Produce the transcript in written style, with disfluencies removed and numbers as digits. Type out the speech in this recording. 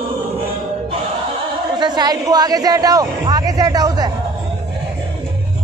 उसे शाहिद को आगे से हटाओ, आगे से हटाओ उसे।